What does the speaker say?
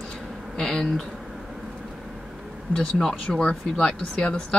And I'm just not sure if you'd like to see other stuff.